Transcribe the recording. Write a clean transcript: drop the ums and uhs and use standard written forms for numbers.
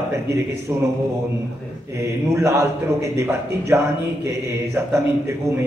Per dire che sono null'altro che dei partigiani che esattamente come